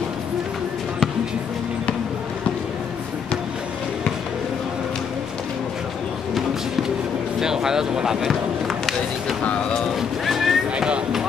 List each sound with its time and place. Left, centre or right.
7.3 s speech: centre
8.3 s run: centre
9.4 s speech: left
9.9 s music: centre